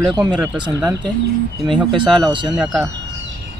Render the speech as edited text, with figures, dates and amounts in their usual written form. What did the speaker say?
Hablé con mi representante y me dijo que esa era la opción de acá.